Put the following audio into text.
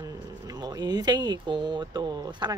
뭐 인생이고 또 살아.